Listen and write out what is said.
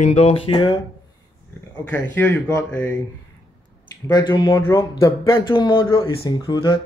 Window here. Okay, here you got a bedroom wardrobe. The bedroom wardrobe is included.